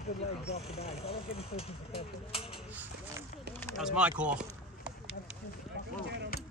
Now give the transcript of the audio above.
Good legs off the bag. I don't get in first and succession. That was my call.